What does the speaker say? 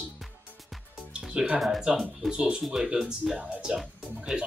所以看来，这种合作数位跟植牙来讲，我们可以从。